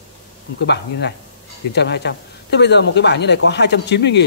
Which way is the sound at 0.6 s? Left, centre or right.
Left.